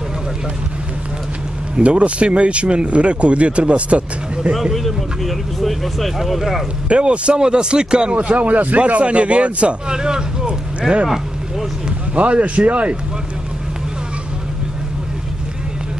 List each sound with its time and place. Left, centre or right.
1.8 s speech: right
4.7 s speech: centre
6.9 s a man's voice: right
8.2 s speech: right
9.8 s speech: right
10.4 s vehicle: right
12.2 s speech: right